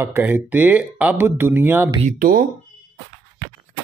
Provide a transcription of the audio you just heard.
कहते अब दुनिया भी तो।